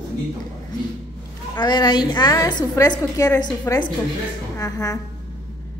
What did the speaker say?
Bonito para mí. A ver ahí. Ah, su fresco quiere, su fresco. ¿Quiere fresco? Ajá.